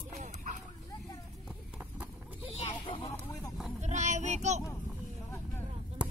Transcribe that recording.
Rawe kok.